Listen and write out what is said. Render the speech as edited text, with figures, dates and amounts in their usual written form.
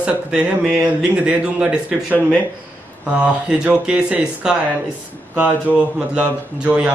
सकते हैं। मैं लिंक दे दूंगा डिस्क्रिप्शन में। ये जो केस है इसका एंड इसका जो मतलब जो यहाँ।